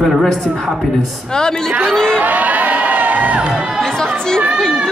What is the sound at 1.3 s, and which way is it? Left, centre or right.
Speech, centre.